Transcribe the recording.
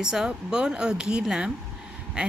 Burn a ghee lamp and